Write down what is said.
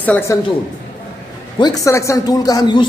Selection tool, quick selection tool का हम use.